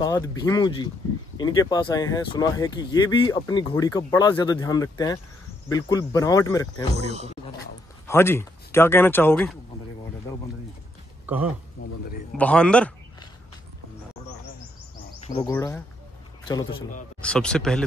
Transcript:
उस्ताद भीमू जी इनके पास आए हैं। सुना है कि ये भी अपनी घोड़ी का बड़ा ज़्यादा ध्यान रखते हैं, बिल्कुल बनावट में रखते हैं घोड़ियों को। हाँ जी, क्या कहना चाहोगे? कहाँ? वहाँ अंदर वो घोड़ा है। चलो तो चलो। सबसे पहले।